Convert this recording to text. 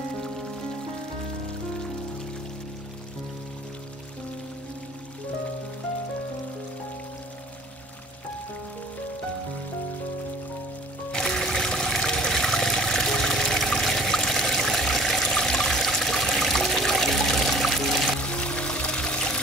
(no speech)